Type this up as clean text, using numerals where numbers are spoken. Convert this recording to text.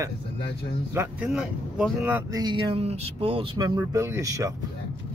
There's the Legends. That didn't that wasn't that the sports memorabilia shop? Yeah.